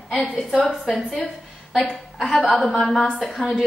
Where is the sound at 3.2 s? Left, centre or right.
Centre.